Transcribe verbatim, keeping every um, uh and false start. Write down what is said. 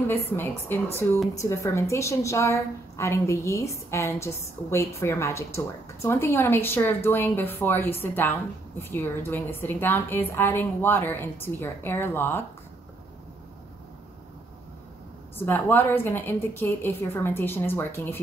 This mix into, into the fermentation jar, adding the yeast, and just wait for your magic to work. So one thing you wanna make sure of doing before you sit down, if you're doing this sitting down, is adding water into your airlock. So that water is gonna indicate if your fermentation is working. If you